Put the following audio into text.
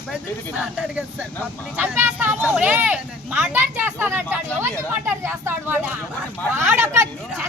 చంపేస్తాము, murder చేస్తానంటాడు. ఎవరిని murder చేస్తాడు వాడు? వాడొక.